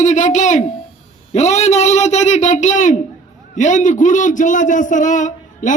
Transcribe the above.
Dead line, 24వ తేదీ dead line. ఏంది గూడూరు జిల్లా చేస్తారా?